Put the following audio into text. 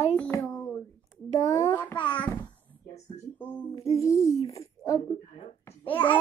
The leaves.